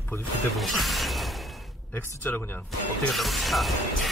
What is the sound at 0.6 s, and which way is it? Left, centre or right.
Speech, centre.